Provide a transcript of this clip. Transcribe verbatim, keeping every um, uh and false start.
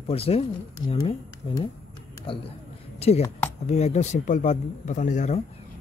ऊपर से यहाँ में मैंने डाल दिया, ठीक है। अभी मैं एकदम सिंपल बात बताने जा रहा हूँ।